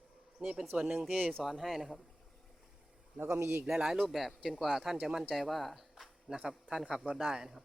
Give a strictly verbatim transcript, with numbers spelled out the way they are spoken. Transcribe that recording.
นี่เป็นส่วนหนึ่งที่สอนให้นะครับ แล้วก็มีอีกหลาย ๆ รูปแบบจนกว่าท่านจะมั่นใจว่า นะครับ ท่านขับรถได้นะครับ